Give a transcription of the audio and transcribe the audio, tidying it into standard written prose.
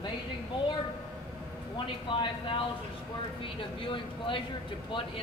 Amazing board, 25,000 square feet of viewing pleasure to put in.